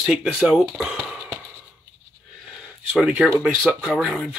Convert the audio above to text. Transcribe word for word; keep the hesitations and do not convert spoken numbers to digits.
Take this out. Just want to be careful with my slip cover.